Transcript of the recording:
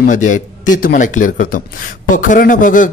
मध्ये आहे ते तुम्हाला क्लिअर करतो. प्रकरण भाग.